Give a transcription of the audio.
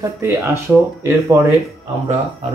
সাথে আসো, এরপরে আমরা।